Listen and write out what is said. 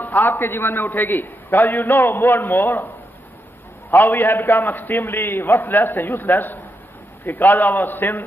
आपके जीवन में उठेगी। Because you know more and more how we have become extremely worthless and useless because of our sin.